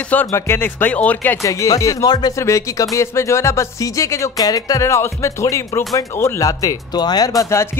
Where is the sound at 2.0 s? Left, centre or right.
Left.